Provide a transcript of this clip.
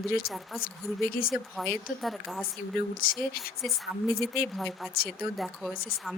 মন্দিরের চারপাশ ঘুরবে কি সে ভয়ে তো তার গা শিউরে উঠছে, সে সামনে যেতেই ভয় পাচ্ছে। তো দেখো সে সামনে।